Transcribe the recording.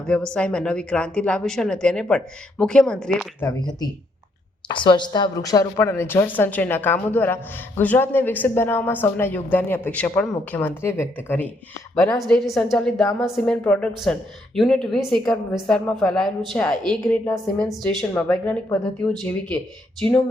વ્યવસાયમાં નવી ક્રાંતિ લાવી છે અને તેને પણ મુખ્યમંત્રીએ બિરદાવી હતી. સ્વચ્છતા, વૃક્ષારોપણ અને જળ સંચયના કામો દ્વારા ગુજરાતને વિકસિત બનાવવામાં સૌના યોગદાનની અપેક્ષા પણ મુખ્યમંત્રીએ વ્યક્ત કરી. બનાસ ડેરી સંચાલિત Dama cement production unit 20 acre વિસ્તારમાં ફેલાયેલું છે. આ એ ગ્રેડના સિમેન્ટ સ્ટેશનમાં વૈજ્ઞાનિક પદ્ધતિઓ જેવી કે જીનોમિક.